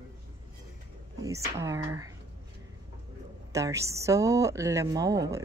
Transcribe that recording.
These are Darceau Limoges.